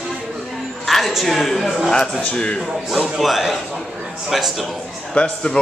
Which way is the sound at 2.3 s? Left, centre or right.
Centre.